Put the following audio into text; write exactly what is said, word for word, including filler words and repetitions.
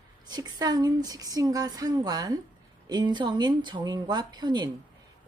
식상인 식신과 상관, 인성인 정인과 편인,